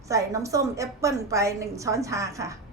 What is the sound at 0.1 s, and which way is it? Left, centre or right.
A woman's voice, centre.